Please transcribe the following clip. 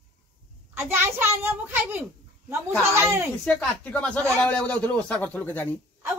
ଆଜି ଆଇଁଷ ଆଣିବ, ମୁଁ ଖାଇବି। ନା ମୁଁ ଜାଣିନି। ସେ କାର୍ତ୍ତିକ ମାସ ବେଳା ବେଳିଆକୁ ଯାଉଥିଲୁ, ଓଷା କରୁଥିଲୁ କେଜାଣି। ଆଉ।